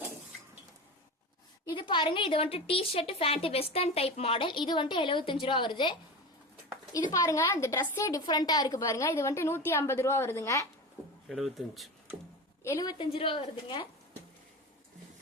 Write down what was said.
இது பாருங்க, இது வந்துட்டு T shirt pant western type model. இது வந்துட்டு 75 ரூபா வருது. இது பாருங்க, இந்த ட்ரெஸ்ஸே டிஃப்ரெண்டா இருக்கு பாருங்க. இது வந்துட்டு 150 ரூபா வருதுங்க. 75. 75 ரூபா வருதுங்க.